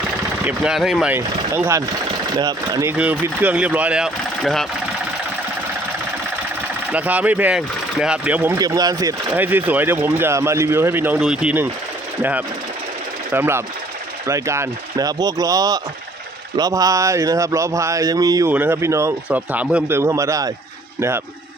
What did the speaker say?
เก็บงานให้ใหม่ทั้งคันนะครับ อันนี้คือฟิตเครื่องเรียบร้อยแล้วนะครับ ราคาไม่แพงนะครับ เดี๋ยวผมเก็บงานเสร็จให้สวยๆเดี๋ยวผมจะมารีวิวให้พี่น้องดูอีกทีหนึ่งนะครับ สำหรับ รายการนะครับ พวกล้อพายนะครับล้อพายยังมีอยู่นะครับ พี่น้องสอบถามเพิ่มเติมเข้ามาได้นะครับ